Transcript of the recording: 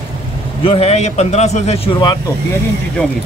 जो है ये 1500 से शुरुआत होती है जी इन चीज़ों की।